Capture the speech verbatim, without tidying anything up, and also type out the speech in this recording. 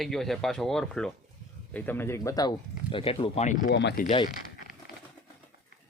થઈ ગયો છે પાછો ઓવરફ્લો. એ તમને જરીક બતાવું કે કેટલું પાણી કૂવામાંથી જાય.